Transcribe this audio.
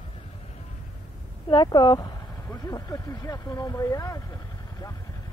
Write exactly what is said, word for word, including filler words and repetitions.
D'accord. Faut juste que tu gères ton embrayage. Tiens.